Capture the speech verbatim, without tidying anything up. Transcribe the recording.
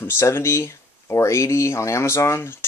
From seventy or eighty on Amazon.